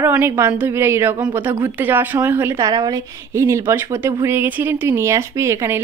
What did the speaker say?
আরও অনেক বান্ধবীরা এরকম কোথাও ঘুরতে যাওয়ার সময় হলে তারা বলে, এই নেল পলিশ পরতে ভুলে গেছিলেন, তুই নিয়ে আসবি, এখানে।